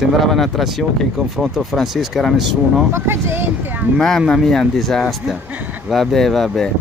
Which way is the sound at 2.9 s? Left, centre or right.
Right.